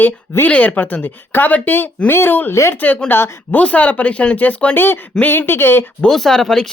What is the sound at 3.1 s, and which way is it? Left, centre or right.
Speech, left.